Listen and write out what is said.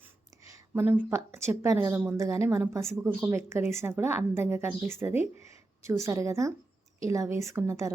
మనం చెప్పాను కదా ముందుగానే, మనం పసుపు కుంకుమ ఎక్కడ వేసినా కూడా అందంగా కనిపిస్తుంది. చూసారు కదా, ఇలా వేసుకున్న తర్వాత.